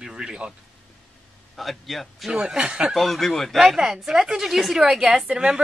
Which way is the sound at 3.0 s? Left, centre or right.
Centre.